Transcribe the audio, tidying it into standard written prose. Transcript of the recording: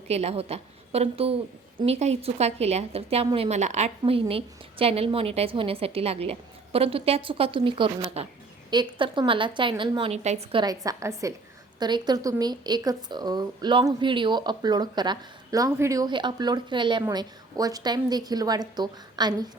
केला होता, परंतु मी काही चुका केल्या, तर त्यामुळे मला 8 महिने चॅनल मॉनिटाईज होण्यासाठी लागल्या. परंतु त्या चुका तुम्ही करू नका. एक तर तुम्हाला चॅनल मॉनिटाईज करायचा असेल तर एकतर तुम्ही एकच long video upload करा. लाँग व्हिडिओ हे अपलोड केल्यामुळे वॉच टाईम देखील वाढतो आणि.